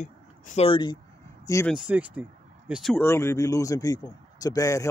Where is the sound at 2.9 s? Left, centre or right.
Centre.